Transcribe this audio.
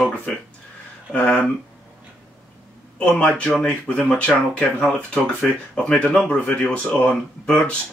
Photography. On my journey within my channel, Kevin Hartley Photography, I've made a number of videos on birds.